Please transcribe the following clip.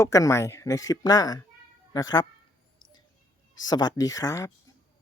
บกันใหม่ในคลิปหน้า นะครับ สวัสดีครับ